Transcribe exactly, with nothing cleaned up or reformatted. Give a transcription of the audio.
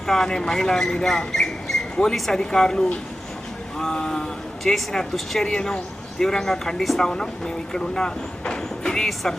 అనే మహిళ మీద పోలీస్ అధికారులు ఆ, చేసిన దుశ్చర్యను తీవ్రంగా ఖండిస్తూ ఉన్నాం. మేము ఇక్కడ ఉన్న ఇది సబ్.